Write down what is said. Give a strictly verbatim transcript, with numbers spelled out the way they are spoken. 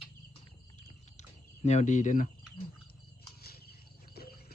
แนวดีเด้อเนาะ.